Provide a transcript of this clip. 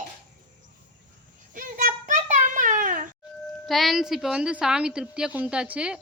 Friends, இப்போ வந்து சாமி திருப்தியாக கும்பிட்டாச்சு.